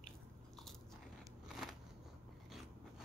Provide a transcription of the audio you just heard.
(no speech)